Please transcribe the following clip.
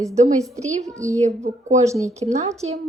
До майстрів, і в кожній кімнаті.